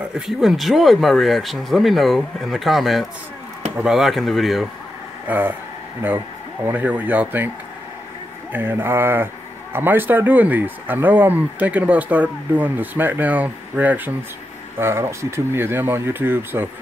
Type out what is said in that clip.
If you enjoyed my reactions, let me know in the comments or by liking the video. You know, I want to hear what y'all think. And I might start doing these. I know I'm thinking about start doing the SmackDown reactions. I don't see too many of them on YouTube, so.